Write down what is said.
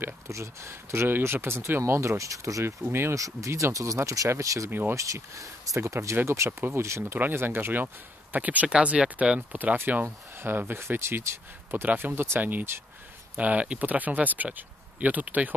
Którzy już reprezentują mądrość, którzy umieją już, widzą, co to znaczy przejawiać się z miłości, z tego prawdziwego przepływu, gdzie się naturalnie zaangażują, takie przekazy jak ten potrafią wychwycić, potrafią docenić i potrafią wesprzeć. I o to tutaj chodzi.